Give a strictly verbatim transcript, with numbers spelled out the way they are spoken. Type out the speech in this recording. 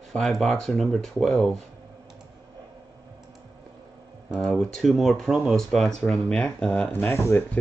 Five boxer number twelve. Uh, with two more promo spots around the Mac, uh, Immaculate.